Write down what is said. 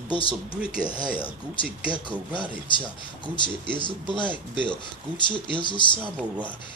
Bust a brick in half. Gucci got karate chop. Gucci is a black belt. Gucci is a samurai.